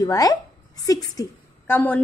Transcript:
60. का.